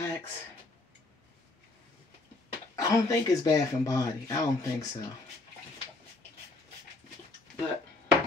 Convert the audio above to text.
I don't think it's Bath and Body. I don't think so. But